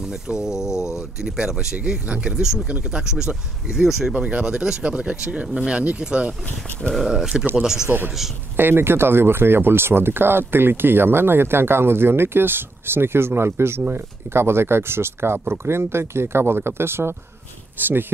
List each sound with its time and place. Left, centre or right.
0.0 s speech: centre
4.3 s speech: centre
6.8 s speech: centre
7.1 s speech: centre
8.5 s speech: right
17.7 s speech: right